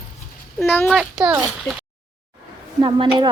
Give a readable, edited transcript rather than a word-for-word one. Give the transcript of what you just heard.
ನಂಗೊತ್ತು. ನಮ್ಮ ಮನೆಯವರು.